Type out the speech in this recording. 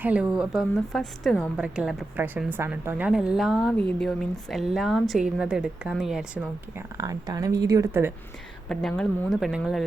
Hello, അപ്പോൾ ഒന്ന് first നോമ്പറയ്ക്കുള്ള preparations ആണ് കേട്ടോ. ഞാൻ എല്ലാ വീഡിയോ മീൻസ് എല്ലാം ചെയ്യുന്നത് എടുക്കാമെന്ന് വിചാരിച്ച് നോക്കി ആയിട്ടാണ് വീഡിയോ എടുത്തത്. ബട്ട് ഞങ്ങൾ മൂന്ന് പെണ്ണുങ്ങളുള്ള.